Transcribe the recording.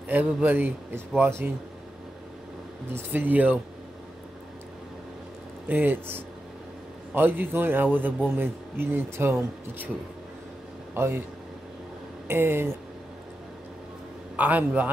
Everybody is watching this video. It's, are you going out with a woman? You didn't tell them the truth. Are you, and I'm lying.